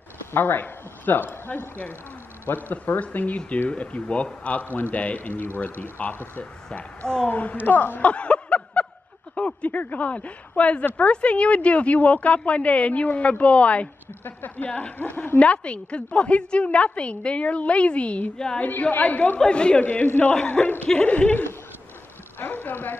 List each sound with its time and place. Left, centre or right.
0.3 s speech: left
2.4 s a woman's voice: left
14.2 s a woman's voice: left
14.7 s a woman's voice: left
15.0 s a woman's voice: left; by 20.6 s centre
20.6 s a woman's voice: left
21.0 s a woman's voice: left